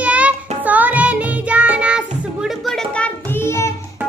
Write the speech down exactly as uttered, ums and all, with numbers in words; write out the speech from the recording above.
اے، سوہرے نہیں جانا سس بڑ بڑ کردی اے۔